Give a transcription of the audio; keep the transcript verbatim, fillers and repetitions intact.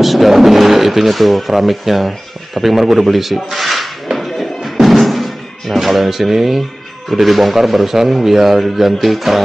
Terus ganti itunya tuh keramiknya. Tapi kemarin gue udah beli sih. Nah, kalau yang di sini udah dibongkar barusan biar ganti keramik.